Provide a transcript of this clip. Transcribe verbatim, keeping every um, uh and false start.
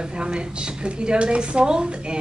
Of how much cookie dough they sold.